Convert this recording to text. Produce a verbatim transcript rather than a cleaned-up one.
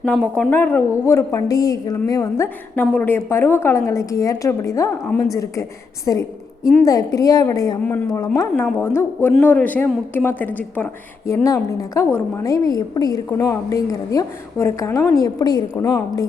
நம்ம கொண்டாடுற ஒவ்வொரு பண்டிகைகளுமே வந்து நம்மளுடைய பருவ காலங்களுக்கு ஏற்றபடி தான் அமைஞ்சிருக்கு. சரி, இந்த பிரியாவிடை அம்மன் மூலமாக நாம் வந்து இன்னொரு விஷயம் முக்கியமாக தெரிஞ்சுக்க போகிறோம். என்ன அப்படின்னாக்கா, ஒரு மனைவி எப்படி இருக்கணும் அப்படிங்கிறதையும் ஒரு கணவன் எப்படி இருக்கணும் அப்படி.